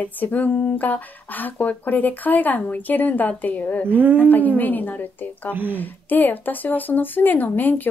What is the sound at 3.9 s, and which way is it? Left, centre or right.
Speech, right.